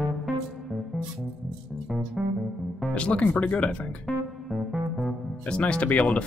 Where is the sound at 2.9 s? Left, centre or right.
Left.